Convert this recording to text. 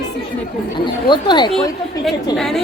सीखने को मिला। वो तो है, कोई तो पीछे। एक मैंने।